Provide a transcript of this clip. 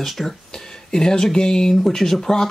It has a gain which is approximately